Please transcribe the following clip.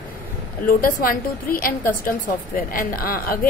Lotus 123 and custom software. And again.